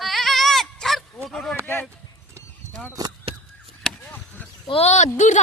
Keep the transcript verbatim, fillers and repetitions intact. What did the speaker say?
ও দূর।